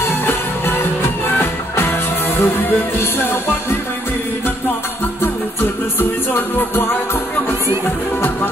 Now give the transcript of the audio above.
เราเป็นแซวบ้านที่ไม่มีน้ำนองเธอสวยจนวัวควายต้องยอมเสีย